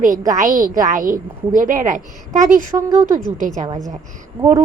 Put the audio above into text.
গায়ে গায়ে ঘুরে বেড়ায়, তাদের সঙ্গেও তো জুটে যাওয়া যায়। গরু।